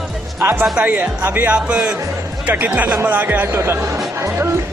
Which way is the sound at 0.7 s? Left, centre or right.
Centre.